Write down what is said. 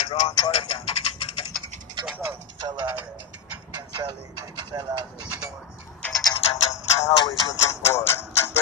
Wrong part of town. What's up, fella out there and selling and sell out the stores. And always looking for.